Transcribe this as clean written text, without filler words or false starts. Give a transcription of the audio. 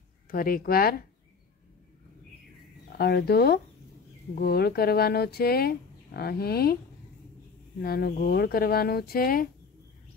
ફરી એકવાર અડધો ગોળ કરવાનો છે. અહીં નાનું ગોળ કરવાનું છે.